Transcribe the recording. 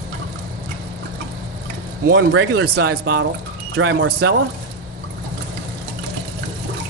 One regular size bottle, dry Marsala.